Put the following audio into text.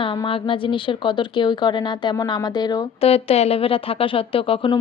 মাগনা জিনিসের কদর কেউই করে না, তেমন আমাদেরও তো এত অ্যালোভেরা থাকা সত্ত্বেও কখনো।